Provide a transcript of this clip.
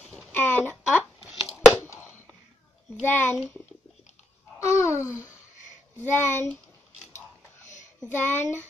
And up, then, then, then.